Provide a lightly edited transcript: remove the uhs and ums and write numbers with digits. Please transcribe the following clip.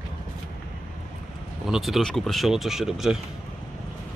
V noci trošku pršelo, což je dobře.